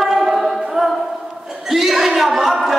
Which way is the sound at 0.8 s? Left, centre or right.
Centre.